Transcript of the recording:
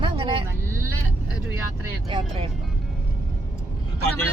അങ്ങനെ നല്ല ഒരു യാത്രയായിരുന്നു. യാത്രയായിരുന്നു.